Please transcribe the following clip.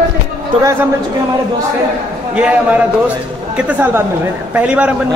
तो गाइस हम मिल चुके हैं हमारे दोस्त से। ये है हमारा दोस्त, कितने साल बाद मिल रहे हैं? पहली बार हम।